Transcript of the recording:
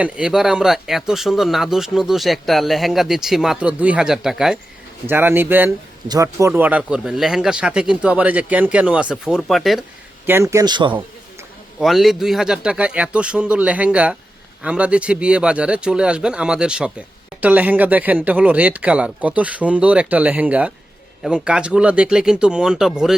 এবার আমরা এত সুন্দর নাদুস নুদুস একটা লেহেঙ্গা দিচ্ছি মাত্র 2000 টাকায়। যারা নিবেন ঝটপট অর্ডার করবেন। লেহেঙ্গার সাথে কিন্তু আবার এই যে ক্যান ক্যানও আছে, 4 পার্টের can can সহ। অনলি 2000 টাকা এত সুন্দর লেহেঙ্গা আমরা দিচ্ছি বিয়ে বাজারে। চলে আসবেন আমাদের শপে। একটা লেহেঙ্গা দেখেন, এটা হলো রেড কালার, কত সুন্দর একটা লেহেঙ্গা এবং কাজগুলো দেখলে কিন্তু মনটা ভরে।